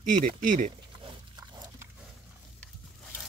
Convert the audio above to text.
Eat it, eat it.